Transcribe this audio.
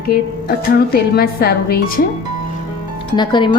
કે અથાણું તેલમાં જ સારું રહે છે, નકર એમાં.